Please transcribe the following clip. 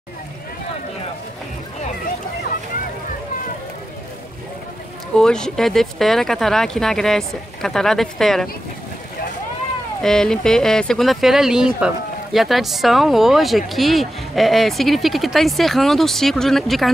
Hoje é Deftera Catará aqui na Grécia. Catará Deftera. Segunda-feira limpa. E a tradição hoje aqui significa que está encerrando o ciclo de carnaval.